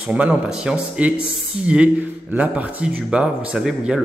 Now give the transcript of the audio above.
Son mal en patience et scier la partie du bas, vous savez où il y a le